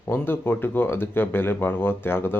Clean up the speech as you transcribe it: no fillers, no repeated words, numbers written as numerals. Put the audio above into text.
1 ಕೋಟಿಗೂ ಅಧಿಕ ಬೆಲೆ ಬಾಳುವ ತ್ಯಾಗದ.